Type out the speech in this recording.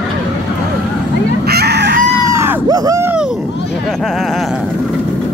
Ah! Woohoo!